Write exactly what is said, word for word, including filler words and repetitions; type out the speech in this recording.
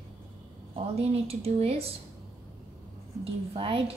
All you need to do is divide.